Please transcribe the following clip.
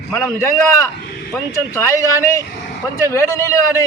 మనం నిజంగా కొంచెం చాయ్ కానీ కొంచెం వేడి నీళ్ళు కానీ.